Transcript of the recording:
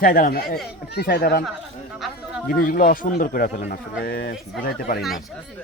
পিছায় দাঁড়ান, পিছায় দাঁড়ান। জিনিসগুলো অসুন্দর করে ফেলেন, আসলে বুঝাইতে পারি না।